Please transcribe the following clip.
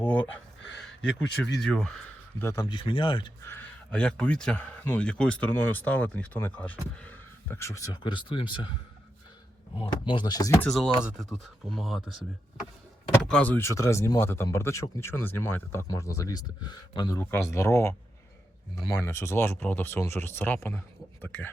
Бо є куча відео, де там їх міняють, а як повітря, ну, якою стороною ставити, ніхто не каже. Так що все, користуємося. От, можна ще звідси залазити тут, допомагати собі. Показують, що треба знімати там бардачок, нічого не знімайте, так можна залізти. У мене рука здорова. Нормально все залажу, правда, все воно вже розцарапане. Ну, таке.